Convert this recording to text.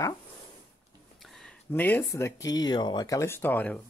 Nesse daqui, ó, aquela história.